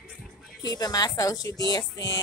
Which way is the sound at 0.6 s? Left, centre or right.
Left.